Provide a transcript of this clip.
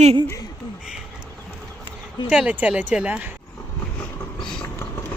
चला चला चला.